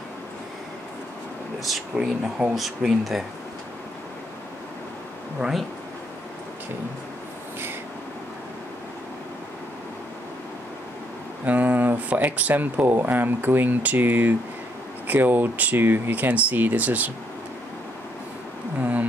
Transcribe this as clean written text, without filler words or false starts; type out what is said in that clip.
The screen, the whole screen there, right? Okay. For example, I'm going to go to, you can see this is